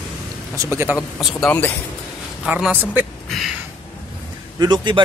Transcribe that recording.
Nah, coba kita masuk ke dalam deh, karena sempit. Duduk di.